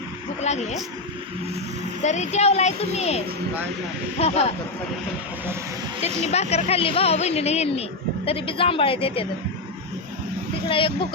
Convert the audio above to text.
भूक लागली तरी जेवलाय तुम्ही? चटणी भाकर खाल्ली भावा बहिणीने ह्यांनी, तरी बी जांभळे देते. तर तिकडं एक भूक.